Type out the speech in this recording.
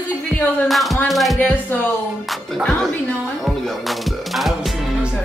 Music videos are not on like that, so I don't be knowing. I only got one though. I haven't seen the music.